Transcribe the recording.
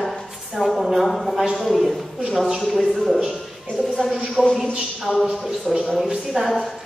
se são ou não uma mais-valia, os nossos utilizadores. Então fizemos os convites a alguns professores da universidade.